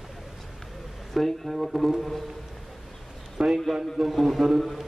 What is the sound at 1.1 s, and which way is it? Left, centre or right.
Speech, centre.